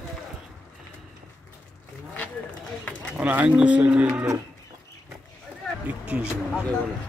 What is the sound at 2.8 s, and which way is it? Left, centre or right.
Speech, centre.